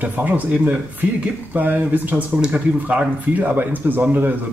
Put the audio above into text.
Der Forschungsebene viel gibt bei wissenschaftskommunikativen Fragen, viel, aber insbesondere so